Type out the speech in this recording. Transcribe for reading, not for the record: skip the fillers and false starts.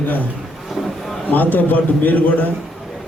మాతో పాటు మీరు కూడా.